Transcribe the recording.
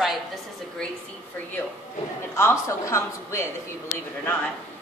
Right, this is a great seat for you. It also comes with, if you believe it or not,